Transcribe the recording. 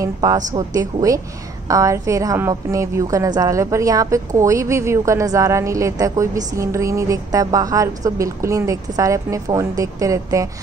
पास होते हुए और फिर हम अपने व्यू का नज़ारा ले। पर यहाँ पे कोई भी व्यू का नज़ारा नहीं लेता है, कोई भी सीनरी नहीं देखता है, बाहर तो बिल्कुल ही नहीं देखते, सारे अपने फ़ोन देखते रहते हैं।